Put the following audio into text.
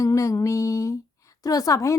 11 นี้ ตรวจสอบให้